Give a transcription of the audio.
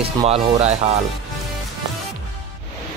इस्तेमाल हो रहा है हाल।